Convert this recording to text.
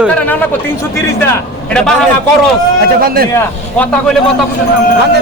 না লাগবো 330 দা, এটা বাহানা করো। আচ্ছা বান্ধেন। কথা কইলে কথা বুঝেন না।